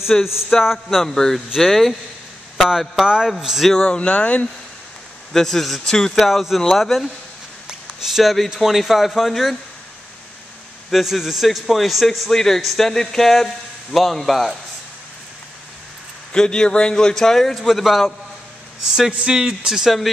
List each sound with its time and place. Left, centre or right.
0.1 s a man's voice: centre
3.8 s speech: left
5.3 s a man's voice: centre
6.2 s a man's voice: centre
10.9 s a man's voice: centre
16.3 s a man's voice: centre
18.9 s speech: centre